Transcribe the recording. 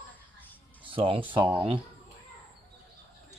22